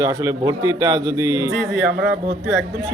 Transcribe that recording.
আসলে ভর্তিটা যদি জি জি, আমরা ভর্তি একদম।